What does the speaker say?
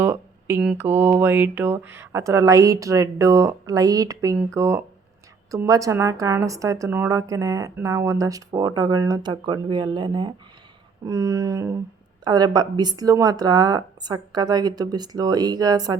Pink, white, ಆ ಥರ light red, light pink, ತುಂಬ ಚೆನ್ನಾಗಿ ಕಾಣಿಸ್ತಾಯಿತ್ತು ನೋಡೋಕ್ಕೇ. ನಾವು ಒಂದಷ್ಟು ಫೋಟೋಗಳನ್ನೂ ತಕ್ಕೊಂಡ್ವಿ ಅಲ್ಲೇ. ಆದರೆ ಬಿಸಿಲು ಮಾತ್ರ ಸಖತ್ತಾಗಿತ್ತು ಬಿಸಿಲು. ಈಗ.